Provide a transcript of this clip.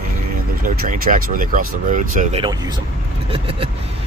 And there's no train tracks where they cross the road, so they don't use them.